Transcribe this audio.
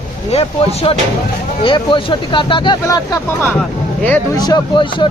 এ 65, এ 65 কাটাকে blood carp মামা, এ 265।